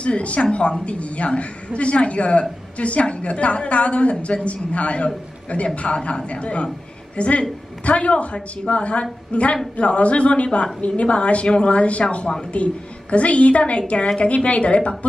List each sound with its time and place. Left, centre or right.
0.0 s a woman's voice: left